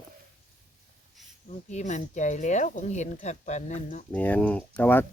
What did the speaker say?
หลวงพี่มั่นใจแล้วคงเห็นคักปานนั้นเนาะ แม่นแต่ว่า